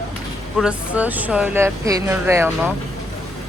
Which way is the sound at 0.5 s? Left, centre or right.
Centre.